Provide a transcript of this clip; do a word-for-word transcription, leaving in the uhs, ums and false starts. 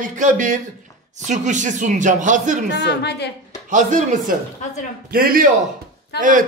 Harika bir squishy sunacağım. Hazır mısın? Tamam hadi. Hazır mısın? Hazırım. Geliyor. Tamam. Evet.